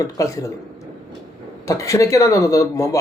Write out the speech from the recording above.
ಕಳಿಸಿರೋದು. ತಕ್ಷಣಕ್ಕೆ ನಾನು.